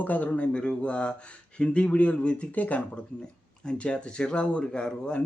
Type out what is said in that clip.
కథలు ఉన్నాయి. మీరు హిందీ వీడియోలు వెతికితే కనపడుతుంది. అంచేత చిర్రావూరి గారు.